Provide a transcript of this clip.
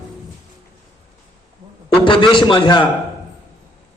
उपदेश माझ्या.